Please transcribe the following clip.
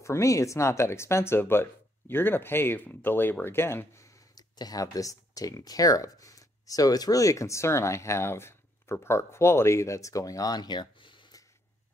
For me, it's not that expensive, but you're going to pay the labor again to have this taken care of. So it's really a concern I have for part quality that's going on here.